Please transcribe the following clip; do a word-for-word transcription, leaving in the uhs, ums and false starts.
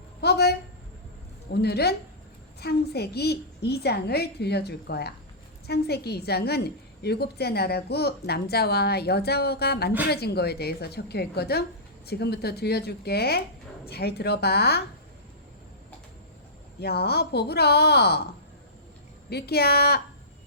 버블. 오늘은 창세기 이 장을 들려줄 거야. 창세기 이 장은 일곱째 날하고 남자와 여자가 만들어진 거에 대해서 적혀 있거든. 지금부터 들려줄게. 잘 들어봐. 야, 버블아. 밀키야.